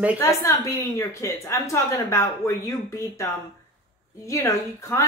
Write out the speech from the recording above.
That's not beating your kids. I'm talking about where you beat them. You know, you